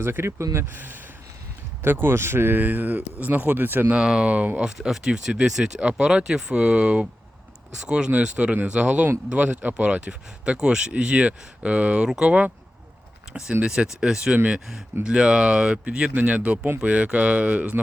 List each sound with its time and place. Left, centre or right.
0.0 s speech: right
0.5 s speech: right
3.9 s speech: centre
4.3 s speech: right
4.6 s speech: centre
13.6 s speech: centre